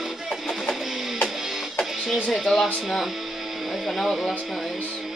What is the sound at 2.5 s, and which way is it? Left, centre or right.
Speech, centre.